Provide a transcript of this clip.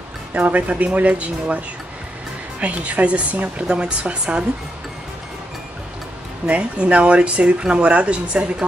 Ela vai estar bem molhadinha, eu acho. Aí a gente faz assim, ó, pra dar uma disfarçada, né? E na hora de servir pro namorado, a gente serve aquela